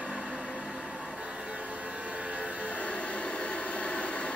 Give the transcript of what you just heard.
(no speech)